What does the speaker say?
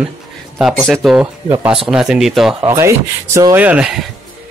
Tapos ito, ipapasok natin dito. Okay? So, ayun.